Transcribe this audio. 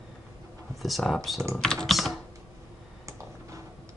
of this app. So let's